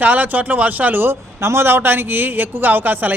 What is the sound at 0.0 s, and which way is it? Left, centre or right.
A man's voice, right.